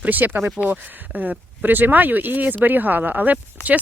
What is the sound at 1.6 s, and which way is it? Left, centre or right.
Speech, right.